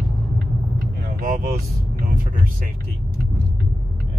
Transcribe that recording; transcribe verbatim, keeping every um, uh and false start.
You know, Volvo's known for their safety.